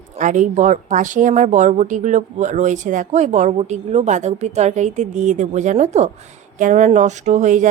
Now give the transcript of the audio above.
আর এই পাশেই আমার বরবটিগুলো রয়েছে, দেখো এই বরবটিগুলো বাঁধাকপির তরকারিতে দিয়ে দেবো জানো তো, কেননা নষ্ট হয়ে।